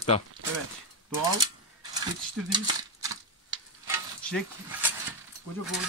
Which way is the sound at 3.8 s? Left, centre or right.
Centre.